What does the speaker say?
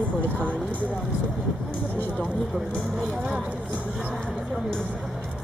Pour aller travailler. J'ai dormi quoi.